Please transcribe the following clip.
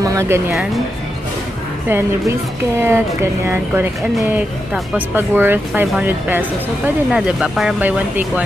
Mga ganyan. Penny brisket, ganyan, konek-anek. Tapos pag worth 500 pesos. So, pwede na, diba? Parang buy one take one.